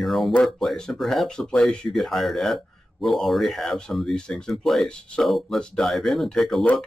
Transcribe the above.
Your own workplace, and perhaps the place you get hired at will already have some of these things in place. So let's dive in and take a look.